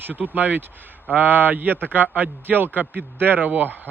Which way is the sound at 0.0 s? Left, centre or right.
Right.